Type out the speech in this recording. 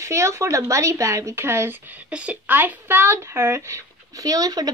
Feel for the money bag because I found her feeling for the.